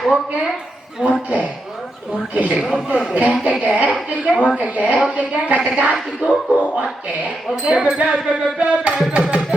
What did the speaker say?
Okay. Okay okay okay okay. Okay. Okay. Okay. Okay.